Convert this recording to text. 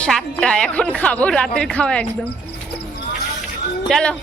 7টা, এখন খাবো রাতের খাওয়া একদম। চলো।